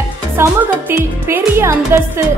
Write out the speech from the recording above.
சமூகத்தில் பெரிய அந்தஸ்து.